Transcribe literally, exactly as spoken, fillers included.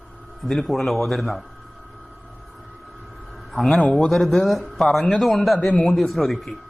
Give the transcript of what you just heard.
ഇതിൽ കൂടുതൽ ഓതരുന്നതാണ്. അങ്ങനെ ഓതരുത് പറഞ്ഞതുകൊണ്ട് അദ്ദേഹം മൂന്ന് ദിവസത്തിൽ ഒതുക്കി.